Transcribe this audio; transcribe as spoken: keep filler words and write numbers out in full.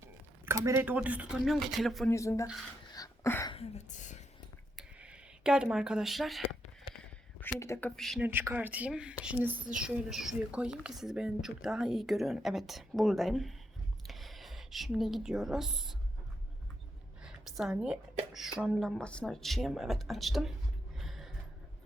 Kamerayı doğru düz tutamıyorum ki telefon yüzünden. Evet. Geldim arkadaşlar. Şunu iki dakika fişini çıkartayım. Şimdi sizi şöyle şuraya koyayım ki siz beni çok daha iyi görün. Evet, buradayım. Şimdi gidiyoruz. Bir saniye. Şuranın lambasını açayım. Evet, açtım.